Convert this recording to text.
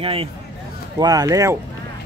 ไง ว่าแล้ว